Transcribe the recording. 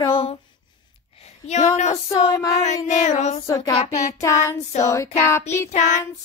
Yo no soy marinero, soy capitán, soy capitán.